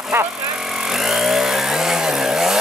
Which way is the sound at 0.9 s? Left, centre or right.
Centre.